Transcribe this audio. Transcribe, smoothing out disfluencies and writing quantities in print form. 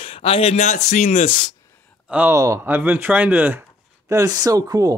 I had not seen this. Oh, I've been trying to... That is so cool.